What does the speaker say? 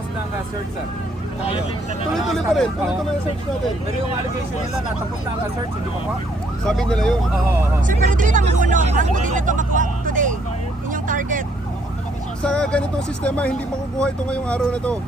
Ng search, sir. Tuloy-tuloy pa rin, tuloy-tuloy ang search natin. Pero yung allegation nila na tapos na ang search, hindi pa po? Sabi nila yun. Oo. Sir, pero dili ta mahunong. Ang dili na to makuha today. Inyong target. Sa ganitong sistema, hindi makukuha ito ngayong araw na to.